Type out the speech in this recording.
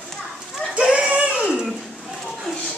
Dang!